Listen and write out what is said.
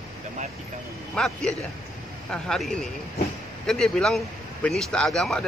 Udah mati kamu. Mati aja. Nah, hari ini kan dia bilang penista agama.